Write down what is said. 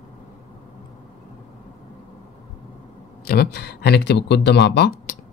تمام، هنكتب الكود ده مع بعض.